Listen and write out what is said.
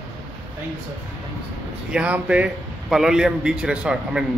Thank you sir, thank you so much. यहाँ पे Palolem beach resort, I mean.